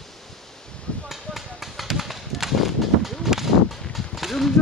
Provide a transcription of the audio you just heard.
Il est au milieu.